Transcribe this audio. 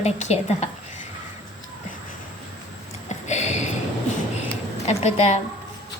ഉണ്ടാക്കിയതാ. അപ്പോൾ ഇതാ.